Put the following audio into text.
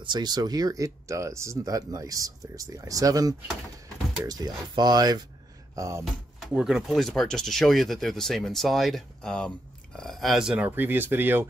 It say so here? It does. Isn't that nice? There's the i7. There's the i5. We're going to pull these apart just to show you that they're the same inside, as in our previous video.